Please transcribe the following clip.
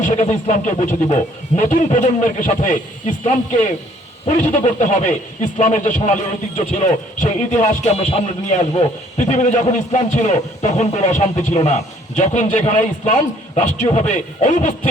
মানুষের কাছে ইসলামকে পৌঁছে দিব। নতুন প্রজন্মের সাথে ইসলামকে পরিচিত করতে হবে। ইসলামের যে সোনালী ঐতিহ্য ছিল সেই ইতিহাসকে আমরা সামনে নিয়ে আসবো। পৃথিবীতে যখন ইসলাম ছিল তখন কোনো অশান্তি ছিল না। যখন যেখানে ইসলাম রাষ্ট্রীয়ভাবে অনুপস্থিত।